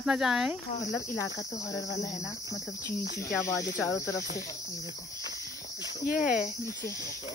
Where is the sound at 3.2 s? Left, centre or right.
Left.